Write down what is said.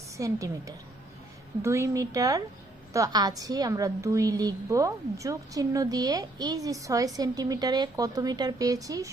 Centimetre. 2 metre তো আছে, আমরা 2 লিখব, যোগ চিহ্ন দিয়ে এই যে 6 সেন্টিমিটারে কত মিটার পেয়েছি?